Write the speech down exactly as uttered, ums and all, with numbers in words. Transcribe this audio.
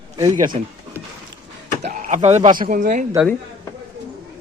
এদিকে আছেন। তা আপনাদের বাসা কোন জায়গায় দাদি?